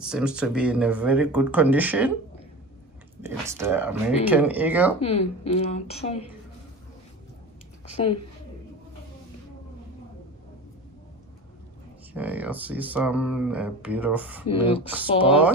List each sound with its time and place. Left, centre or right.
0.0 s speech: centre
3.2 s speech: centre
5.0 s speech: centre
12.1 s speech: centre